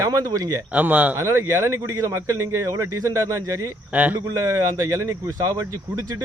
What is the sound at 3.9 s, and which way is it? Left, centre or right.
Speech, right.